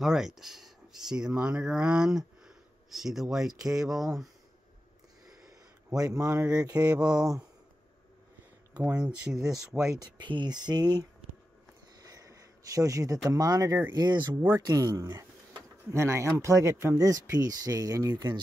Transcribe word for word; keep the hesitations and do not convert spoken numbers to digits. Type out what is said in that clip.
All right, see the monitor on, see the white cable, white monitor cable going to this white P C. Shows you that the monitor is working. Then I unplug it from this P C and you can